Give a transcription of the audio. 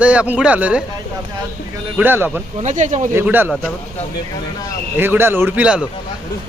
आपण कुठे आलो रे? कुठे आलो आपण? कोणाच्या याच्यामध्ये? हे कुठे आलो आता आपण? हे कुठे आलो? उडपीला आलो.